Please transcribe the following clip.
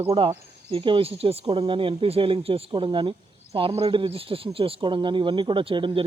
కూడా ఈకేవైసీ చేసుకోవడం కానీ, ఎన్పిసిఐ లింక్ చేసుకోవడం కానీ, farmer ID registration చేసుకోవడం కానీ ఇవన్నీ కూడా చేయడం జరిగింది.